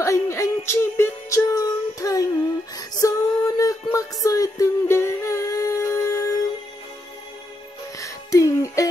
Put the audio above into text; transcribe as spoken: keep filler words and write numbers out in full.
Anh, anh chỉ biết trưởng thành, gió nước mắt rơi từng đêm. Tình em.